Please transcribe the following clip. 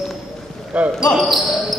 Go.